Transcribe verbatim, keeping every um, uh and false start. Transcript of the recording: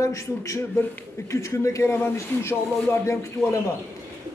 Uch to'rt kishi bir ikki uch kunda kelaman deyishdi, inshaalloh ularni ham kutib olaman.